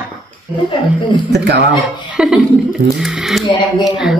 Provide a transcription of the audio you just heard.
Thích cậu không? Ừ. Giờ em quen rồi.